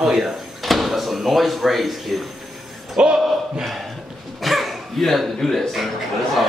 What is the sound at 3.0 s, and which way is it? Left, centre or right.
Speech, right.